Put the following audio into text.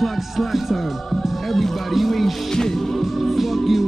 O'clock slot time. Everybody, you ain't shit. Fuck you.